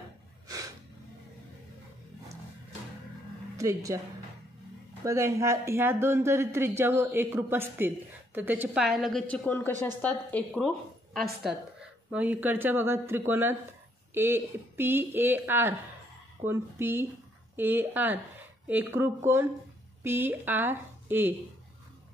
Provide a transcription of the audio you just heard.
त्रिज्या बघा, ह्या दोन जरी त्रिज्या व एकरूप असतील तर त्याचे पायालगतचे कोन कसे असतात? एकरूप असतात. मग इकडच्या बघा त्रिकोणात PAR कोन PAR एकरूप कोन PRA.